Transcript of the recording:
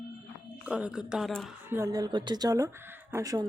তারা জল জল করছে, চলো। আর।